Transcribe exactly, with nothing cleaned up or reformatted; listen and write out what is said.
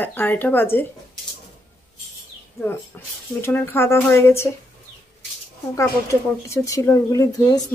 আড়াইটা বাজে। তো মিঠুনের খাওয়া দাওয়া হয়ে গেছে, কাপড় চোপড় কিছু ছিল ওইগুলি ধুয়ে।